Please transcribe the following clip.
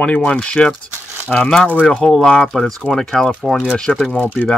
21 shipped. Not really a whole lot, but it's going to California. Shipping won't be that.